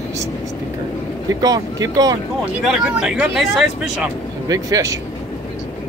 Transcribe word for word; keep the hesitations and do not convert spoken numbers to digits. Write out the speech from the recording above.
Stinker. Keep going, keep going. Keep going. You got a good, you got a nice sized fish on. A big fish.